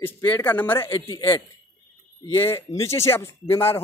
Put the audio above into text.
इस पेड़ का नंबर है 88। ये नीचे से आप बीमार।